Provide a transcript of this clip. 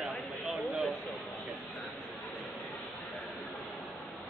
Why did they hold it so long?